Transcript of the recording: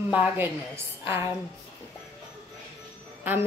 My goodness, I'm